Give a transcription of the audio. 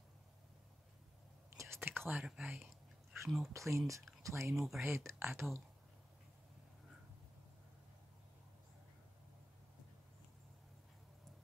Just to clarify, there's no planes flying overhead at all.